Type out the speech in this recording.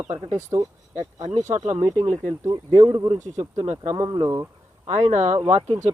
ప్రకటిస్తూ అన్ని చోట్ల మీటింగ్లకు వెళ్తూ దేవుడి గురించి చెప్తున్న క్రమంలో ఆయన వాక్యం.